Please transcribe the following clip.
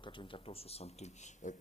94 60.